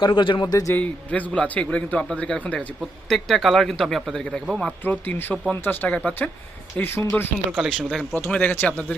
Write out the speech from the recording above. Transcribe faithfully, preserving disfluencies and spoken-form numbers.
কারুকার্যের মধ্যে যেই ড্রেসগুলো আছে এগুলো কিন্তু আপনাদেরকে এখন দেখাচ্ছি। প্রত্যেকটা কালার কিন্তু আমি আপনাদেরকে দেখাবো। মাত্র তিনশো পঞ্চাশ টাকায় পাচ্ছেন এই সুন্দর সুন্দর কালেকশন। দেখেন, প্রথমে দেখাচ্ছি আপনাদের।